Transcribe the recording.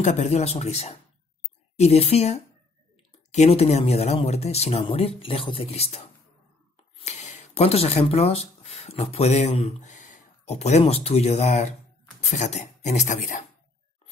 Perdió la sonrisa y decía que no tenía miedo a la muerte, sino a morir lejos de Cristo. ¿Cuántos ejemplos nos pueden o podemos tú y yo dar, fíjate, en esta vida?